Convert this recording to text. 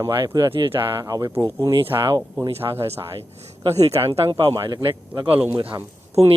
ไว้เพื่อที่จะเอาไปปลูกพรุ่งนี้เช้าพรุ่งนี้เช้าสายๆก็คือการตั้งเป้าหมายเล็ก ๆ แล้วก็ลงมือทำพรุ่งนี้